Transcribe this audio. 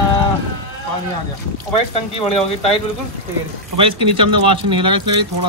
पानी आ गया। और भाई टंकी बढ़िया होगी टाइट बिल्कुल। तो भाई इसके नीचे हमने वॉश नहीं लगा, इसलिए थोड़ा।